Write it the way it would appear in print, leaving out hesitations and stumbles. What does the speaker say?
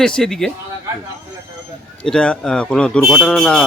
এসছে এদিকে। এটা কোনো দুর্ঘটনা না?